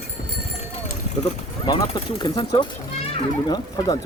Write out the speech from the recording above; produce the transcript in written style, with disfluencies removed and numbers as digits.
그래도 마운합터 치고 괜찮죠? 이 정도면 살도 안.